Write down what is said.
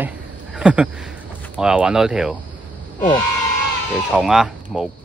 我又揾到條蟲啊，冇。